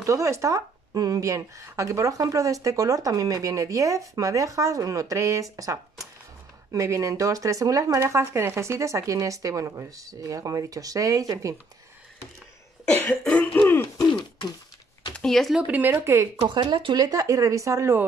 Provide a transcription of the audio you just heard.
Todo está bien. Aquí, por ejemplo, de este color también me viene 10 madejas, 1, 3, o sea, me vienen 2, 3, según las madejas que necesites. Aquí en este, bueno, pues ya como he dicho, 6, en fin. Y es lo primero que coger la chuleta y revisar.